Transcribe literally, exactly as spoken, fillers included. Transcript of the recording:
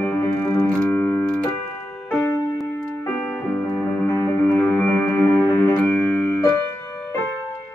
(no speech)